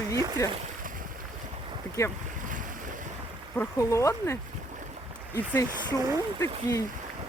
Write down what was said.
Повітря таке прохолодне. І цей шум такий.